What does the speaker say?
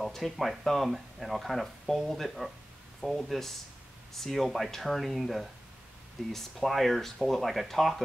I'll take my thumb and I'll kind of fold this seal by turning these pliers, fold it like a taco.